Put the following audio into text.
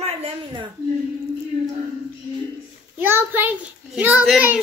Lemina. You're playing. He's